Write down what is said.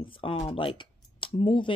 Like moving.